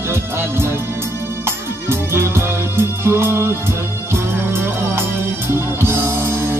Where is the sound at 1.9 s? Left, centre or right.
Right.